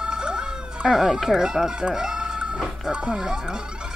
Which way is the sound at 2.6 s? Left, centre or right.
Centre.